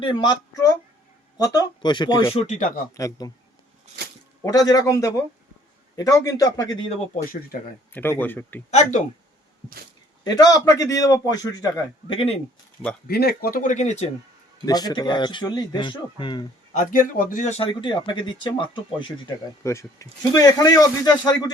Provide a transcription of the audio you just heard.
মাত্র কত? 65 টাকা। 65 টাকা। একদম। ওটা যেরকম দেবো, এটাও কিন্তু আপনাকে দিয়ে দেবো 65 টাকায়। এটাও 65। একদম, এটাও আপনাকে দিয়ে দেবো 65 টাকায়। দেখে নিন। বাহ। ভিনেক কত করে কিনেছেন? মার্কেট থেকে? 150 টাকা, 140, 150। আজকের অদ্রিজা শাড়িকুটি আপনাকে দিচ্ছে মাত্র 65 টাকায়। 65। শুধু এখানেই অদ্রিজা শাড়িকুটি।